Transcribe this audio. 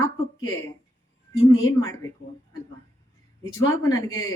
ಪಾಪಕ್ಕೆ ಇನ್ನೇನ್ ಮಾಡಬೇಕು ಅಲ್ವಾ? ನಿಜವಾಗ್ಲೂ ನನಗೆ.